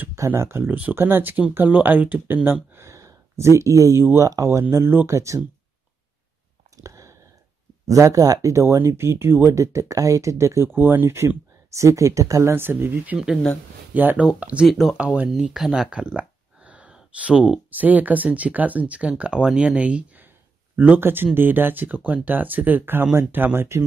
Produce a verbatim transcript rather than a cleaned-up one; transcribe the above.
Kana kallo. So kana cikin kallo a YouTube ɗin nan, zai iya yiwuwa a wannan lokacin za ka haɗu da wani bidiyo wadda ta ƙayatar da kai ko wani fim, sai kai ta kallon sa. Maybe fim ɗin nan ya ɗau zai ɗau awanni kana kalla. So sai ya kasance ka tsinci kanka a wani yanayi, lokacin da ya dace ka kwanta sai ka ka manta ma fim.